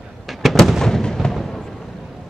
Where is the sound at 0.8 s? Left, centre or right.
Centre.